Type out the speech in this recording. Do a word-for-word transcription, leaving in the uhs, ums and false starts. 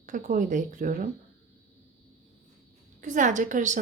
Kakaoyu da ekliyorum. Güzelce karışana